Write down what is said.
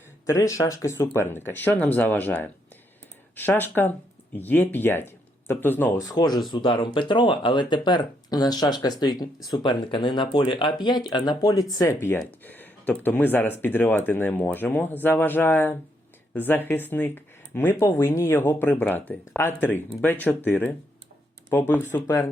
Три шашки суперника. Що нам заважає? Шашка Е5. Тобто, знову схоже з ударом Петрова, але тепер у нас шашка стоїть суперника не на полі А5, а на полі С5. Тобто ми зараз підривати не можемо, заважає захисник. Ми повинні його прибрати. А3, Б4. Побив суперника.